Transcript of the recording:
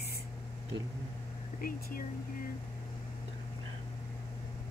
Tulog na. Ay, chilling.